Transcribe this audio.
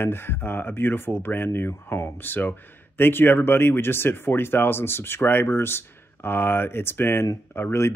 a beautiful brand new home. So thank you, everybody. We just hit 40,000 subscribers. It's been a really